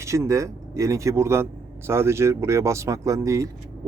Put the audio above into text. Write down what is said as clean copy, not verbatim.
İçin de diyelim ki buradan sadece buraya basmakla değil.